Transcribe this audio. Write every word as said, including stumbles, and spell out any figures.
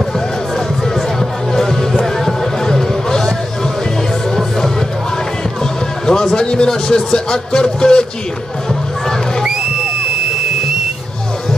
No a za nimi na šestce Akord Kojetín.